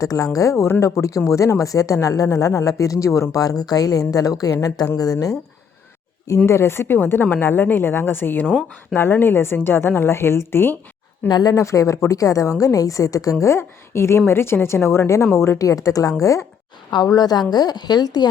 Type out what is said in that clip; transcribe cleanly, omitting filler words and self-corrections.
எடுத்துக்கலாங்க. உருண்டை பிடிக்கும் போதே நம்ம சேர்த்த நல்லெண்ணெய்லாம் நல்லா பிரிஞ்சு வரும் பாருங்கள், கையில் எந்த அளவுக்கு எண்ணெய் தங்குதுன்னு. இந்த ரெசிபி வந்து நம்ம நல்லெண்ணெயில் தாங்க செய்யணும். நல்லெண்ணெயில் செஞ்சால் தான் நல்லா ஹெல்த்தி. நல்லெண்ணெய் ஃப்ளேவர் பிடிக்காதவங்க நெய் சேர்த்துக்குங்க. இதே மாதிரி சின்ன சின்ன உருண்டையாக நம்ம உருட்டி எடுத்துக்கலாங்க. அவ்வளோதாங்க ஹெல்த்தியான.